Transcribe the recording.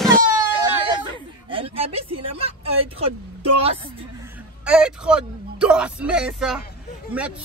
En Abby is helemaal uitgedost. Uitgedost, mensen. Met